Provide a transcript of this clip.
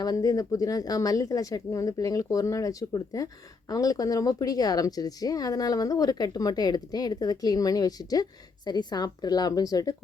வந்து இந்த புதினா மல்லித்தழை சட்னி வந்து பிள்ளைங்களுக்கு ஒரு நாள் வச்சு கொடுத்தேன். அவங்களுக்கு வந்து ரொம்ப பிடிக்க ஆரம்பிச்சிருச்சு. அதனால் வந்து ஒரு கட்டு மட்டும் எடுத்துட்டேன். எடுத்து அதை க்ளீன் பண்ணி வச்சுட்டு சரி சாப்பிட்றலாம் அப்படின்னு சொல்லிட்டு.